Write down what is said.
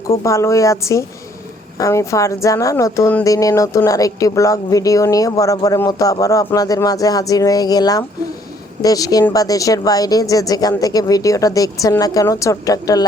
খুব ভালোই আছি। আমি ফারজানা, নতুন দিনে নতুন আরেকটি ব্লগ ভিডিও নিয়ে বরাবরের মতো আবারও আপনাদের মাঝে হাজির হয়ে গেলাম। দেশ কিংবা দেশের বাইরে যে যেখান থেকে ভিডিওটা দেখছেন না কেন, ছোট্ট একটা